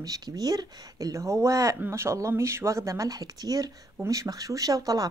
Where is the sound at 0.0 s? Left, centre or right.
Right.